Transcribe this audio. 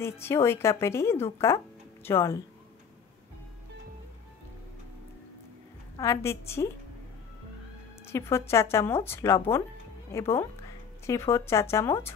দিচ্ছি ওই কাপেরই 2 কাপ জল, আর দিচ্ছি 3/4 চা চামচ লবণ এবং 3/4 চা চামচ।